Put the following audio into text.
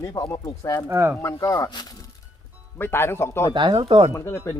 นี่พอเอามาปลูกแซม เออ มันก็ไม่ตายทั้งสองต้น ไม่ตายทั้งต้น มันก็เลยเป็น